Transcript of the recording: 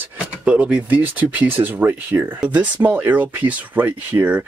But it'll be these two pieces right here. So this small arrow piece right here